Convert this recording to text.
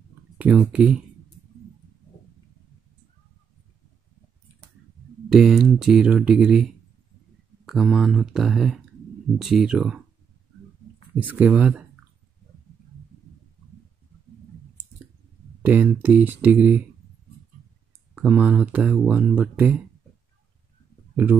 क्योंकि tan 0 degree का मान होता है 0। इसके बाद tan 30 degree का मान होता है 1 बटे।